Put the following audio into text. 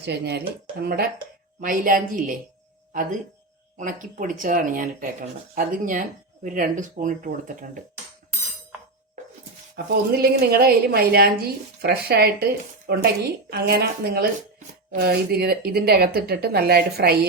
വെച്ച് കഴിഞ്ഞാൽ നമ്മുടെ മൈലാഞ്ചി ഇല്ലേ, അത് ഉണക്കിപ്പൊടിച്ചതാണ് ഞാൻ ഇട്ടേക്കുന്നത്. അത് ഞാൻ ഒരു 2 സ്പൂൺ ഇട്ട് കൊടുത്തിട്ടുണ്ട്. അപ്പോൾ ഒന്നില്ലെങ്കിൽ നിങ്ങളുടെ കയ്യിൽ മൈലാഞ്ചി ഫ്രഷായിട്ട് ഉണ്ടെങ്കിൽ അങ്ങനെ നിങ്ങൾ ഇതിന്റെ അകത്തിട്ടിട്ട് നല്ലതായിട്ട് ഫ്രൈ.